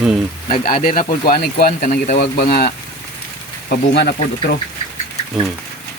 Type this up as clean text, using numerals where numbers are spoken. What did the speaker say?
Nag-ader na pod ko ani kuan kanang gitawag ba nga pabunga na pod otro.